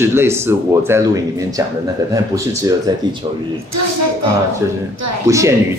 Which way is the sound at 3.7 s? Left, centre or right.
Right.